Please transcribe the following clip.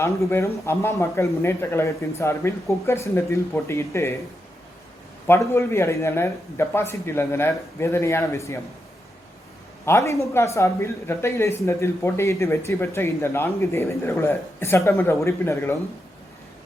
4 பேரும் அம்மா மக்கள் முன்னேற்ற கழகத்தின் சார்பில் குக்கர் சின்னத்தில் போட்டியிட்டு படுதோல்வி அடைந்தனர், டெபாசிட் இழந்தனர். வேதனையான விஷயம். அதிமுக சார்பில் இரட்டை இலை சின்னத்தில் போட்டியிட்டு வெற்றி பெற்ற இந்த 4 தேவேந்திரகுல சட்டமன்ற உறுப்பினர்களும்